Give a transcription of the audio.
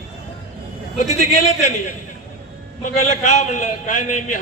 मग तिथे गेले त्यांनी. मग का म्हणलं, काय नाही, मी.